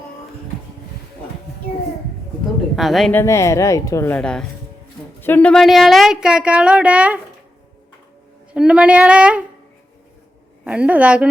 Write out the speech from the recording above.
അതതിന്റെ നേരമായിട്ടുള്ളടാ. ചുണ്ടുമണിയാളെ, ഇക്കാക്കാളോടെ ചുണ്ടുമണിയാളെ കണ്ടു ഇതാക്കണ.